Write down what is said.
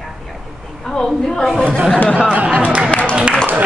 Kathy I could think of. Oh, no.